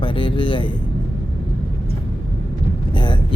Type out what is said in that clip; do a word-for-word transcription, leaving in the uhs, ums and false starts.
ไปเรื่อยๆ นะฮะ